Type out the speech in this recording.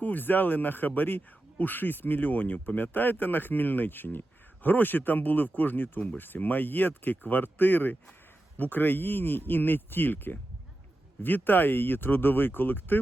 Взяли на хабарі у 6 мільйонів. Пам'ятаєте, на Хмельниччині? Гроші там були в кожній тумбочці. Маєтки, квартири в Україні і не тільки. Вітає її трудовий колектив.